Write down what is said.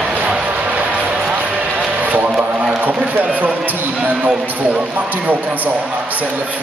Fanbärarna kommer ikväll från team 02, Martin Håkansson, Axel.